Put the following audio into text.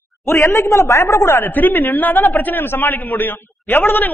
ஒரு எல்லைக்கு மேல பயப்படக்கூடாது. திரும்பி நின்னாதானே பிரச்சனையை நம்ம சமாளிக்க முடியும். எவ்வளவு.